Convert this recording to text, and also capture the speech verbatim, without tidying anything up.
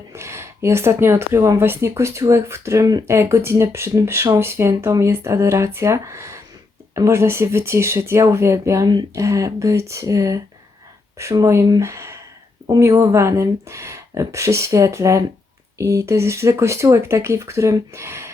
I ostatnio odkryłam właśnie kościółek, w którym godzinę przed mszą świętą jest adoracja. Można się wyciszyć. Ja uwielbiam być przy moim umiłowanym, przy świetle. I to jest jeszcze kościółek taki, w którym